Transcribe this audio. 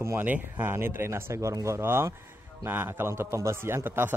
Semua nih. Nah, ini drainase gorong-gorong. Nah, kalau untuk pembersihan tetap.